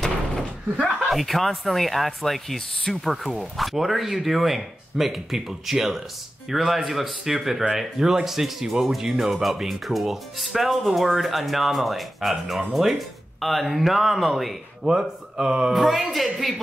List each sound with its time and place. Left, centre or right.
1.1 s speech: centre
14.9 s speech: centre
15.7 s speech: centre